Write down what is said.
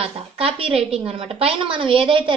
Copy writing అనమాట. పైన మనం ఏదైతే